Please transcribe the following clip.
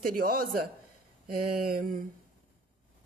Misteriosa.